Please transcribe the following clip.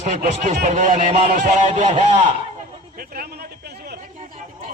कुस्ती स्पर्धेच्या नियमानुसार आहे त्या.